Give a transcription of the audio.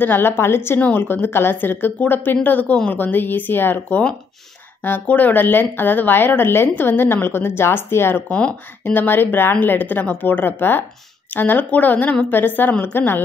நல்லா பளிச்சுன்னு உங்களுக்கு வந்து கலர்ஸ் இருக்குது. கூட பின்னுறதுக்கும் உங்களுக்கு வந்து ஈஸியாக இருக்கும். கூடையோட லென்த், அதாவது வயரோட லென்த் வந்து நம்மளுக்கு வந்து ஜாஸ்தியாக இருக்கும் இந்த மாதிரி பிராண்டில் எடுத்து நம்ம போடுறப்ப. அதனால கூட வந்து நம்ம பெருசாக நம்மளுக்கு நல்லா.